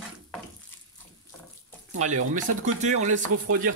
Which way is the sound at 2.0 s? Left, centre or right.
Centre.